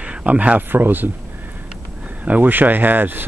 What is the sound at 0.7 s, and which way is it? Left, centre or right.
Speech, right.